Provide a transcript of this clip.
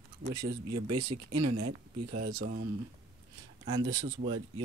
which is your basic internet, because and this is what